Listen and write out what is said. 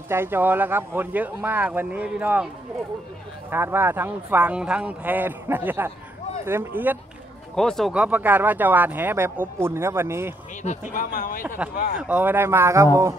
ใจจอแล้วครับ คนเยอะมากวันนี้พี่น้อง คาดว่าทั้งฝั่งทั้งแพน่าจะเต็มเอียดโคสุเขาประกาศว่าจะหว่านแหแบบอบอุ่นครับวันนี้ มีท่านศิวะมาไหมท่านศิวะ โอ้ไม่ได้มาครับผม